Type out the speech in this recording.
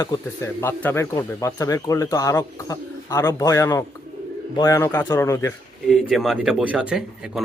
করতেছে, বাচ্চা বের করবে, বাচ্চা বের করলে তো আরো আরো ভয়ানক ভয়ানক আচরণ ওদের। এই যে মাদিটা বসে আছে এখন।